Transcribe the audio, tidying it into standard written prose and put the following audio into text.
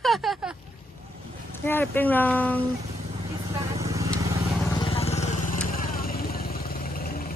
Ia ripengrang.